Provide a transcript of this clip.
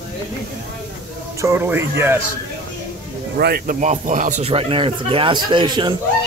Totally yes. Right, the Waffle House is right there at the gas station.